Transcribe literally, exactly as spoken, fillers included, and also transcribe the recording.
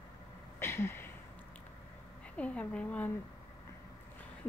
Hey everyone.